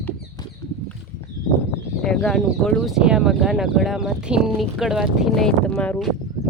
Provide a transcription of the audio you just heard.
એ ગાનું ગળું છે, આમાં ગાના ગળામાંથી નીકળવાથી નહીં તમારું.